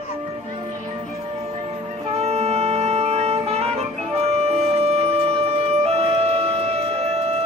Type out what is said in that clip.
(no speech)